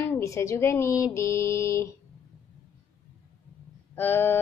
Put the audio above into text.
Bisa juga nih di